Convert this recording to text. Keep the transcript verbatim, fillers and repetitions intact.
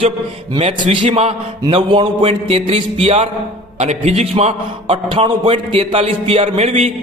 મુજબ મેથ્સ વિષયમાં નવ્વાણું પોઈન્ટ તેત્રીસ પીઆર અને ફિઝિક્સમાં અઠ્ઠાણું પોઈન્ટ તેતાલીસ પીઆર મેળવી.